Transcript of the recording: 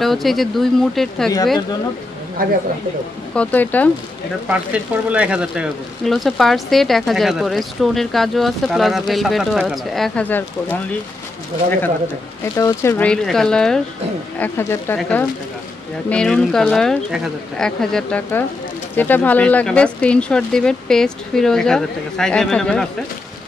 এটা হচ্ছে এই যে দুই মুটের থাকবে। কত এটা? এটা পার সেট পড়বে 1000 টাকা করে। এগুলো হচ্ছে পার সেট 1000 করে। স্টোনের কাজও আছে প্লাস ভেলভেটও আছে, 1000 করে। অনলি 1000 টাকা। এটা হচ্ছে রেড কালার 1000 টাকা, মেরুন কালার 1000 টাকা। যেটা ভালো লাগবে স্ক্রিনশট দিবেন। পেস্ট ফিরোজা 1000 টাকা, সাইজ অ্যাভেলেবল আছে।